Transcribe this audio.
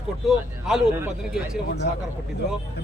ಕೊಟ್ಟು ಹಾಲು ಉತ್ಪಾದನೆಗೆ ಹೆಚ್ಚಿನ ಒಂದು ಸಹಕಾರ ಕೊಟ್ಟಿದ್ರು.